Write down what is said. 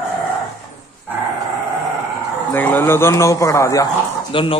देख लो, लो दोनों को पकड़ा दिया, दोनों।